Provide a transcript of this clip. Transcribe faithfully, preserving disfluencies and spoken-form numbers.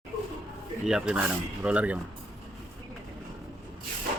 ही आपली madam roller घेऊन.